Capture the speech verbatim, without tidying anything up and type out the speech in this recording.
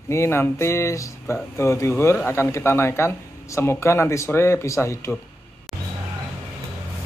Ini nanti bakdo duhur akan kita naikkan, semoga nanti sore bisa hidup.